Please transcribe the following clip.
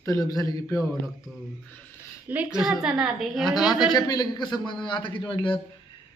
तलब झाली की प्यावं लागतो. लय चहाचा नाद आहे. आता चहा पिलं की कसं, मग आता किती वाजल्यात?